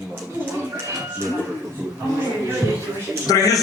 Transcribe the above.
Дорогі.